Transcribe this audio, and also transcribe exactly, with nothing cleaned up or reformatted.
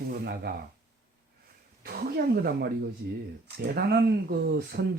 나가. 특이한 거단 말이지. 대단한 그 선.